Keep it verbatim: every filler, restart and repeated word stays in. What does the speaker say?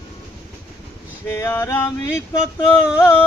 সে আর আমি কত।